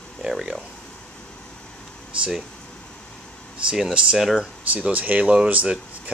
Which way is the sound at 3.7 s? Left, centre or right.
Centre.